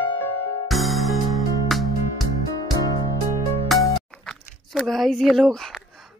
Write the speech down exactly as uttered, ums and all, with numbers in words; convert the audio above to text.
So guys ये लोग।